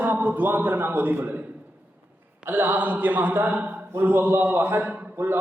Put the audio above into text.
துஆக்களை நாம் ஓதிக்கொள்ள வேண்டும். அதில் ஆக முக்கியமாகத்தான் குல் ஹுவல்லாஹு அஹத், குல்.